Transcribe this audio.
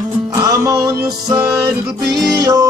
I'm on your side, it'll be